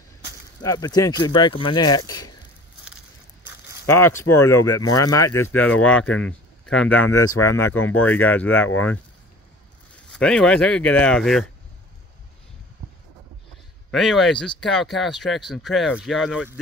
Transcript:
Not potentially breaking my neck. But I'll explore a little bit more. I might just be able to walk and come down this way. I'm not going to bore you guys with that one. But anyways, I could get out of here. But anyways, this is Kyle Kyle's Tracks and Trails. Y'all know what to do.